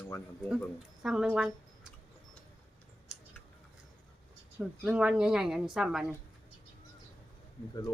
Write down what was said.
แมงวันของพวกเพิ่ง สั่งแมงวัน แมงวันใหญ่ๆ อันนี้ซ้ำบัดนี้ มันเคยโล